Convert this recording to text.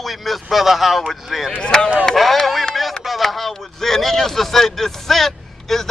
We miss Brother Howard Zinn. Oh, we miss Brother Howard Zinn. He used to say dissent is